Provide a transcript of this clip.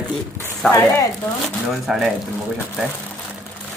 साड्या. आहेत दोन. दोन साड्या आहेत, तुम्ही बघू शकताय.